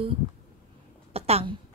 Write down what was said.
Petang.